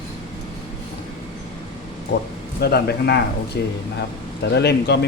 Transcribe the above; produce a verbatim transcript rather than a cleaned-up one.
กดแล้วดันไปข้างหน้าโอเคนะครับ แต่ละเล่มก็ไม่